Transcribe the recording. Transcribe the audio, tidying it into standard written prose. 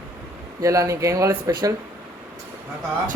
ఇలా నీకేం కావాలి స్పెషల్?